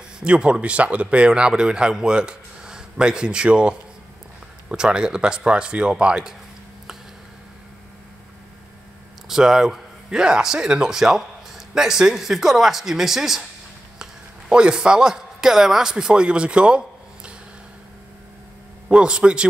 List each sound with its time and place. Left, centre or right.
0.2 s speech: centre
9.3 s speech: centre
14.5 s a man's voice: centre
18.9 s speech: centre